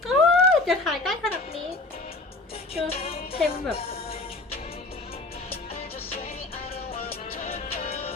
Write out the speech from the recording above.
จะถ่ายใกล้ขนาดนี้ คือเพลงมันแบบ